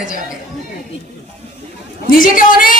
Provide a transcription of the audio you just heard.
যাবে। নিজেকে অনেক।